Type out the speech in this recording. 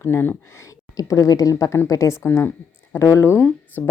ఇప్పుడు వీటిని పక్కన పెట్టేసుకుందాం. రోలు.